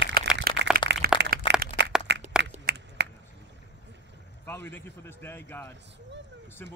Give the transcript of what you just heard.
Father, we thank you for this day, God, the symbol.